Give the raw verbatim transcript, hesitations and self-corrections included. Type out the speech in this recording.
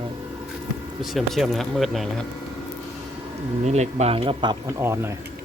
เชื่อมเชื่อมนะครับมืดหน่อยนะครับ อันนี้เหล็กบางก็ปรับอ่อนๆหน่อย